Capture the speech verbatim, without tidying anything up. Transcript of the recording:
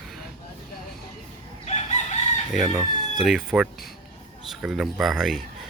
Ayan o, three-fourth sa kanilang bahay.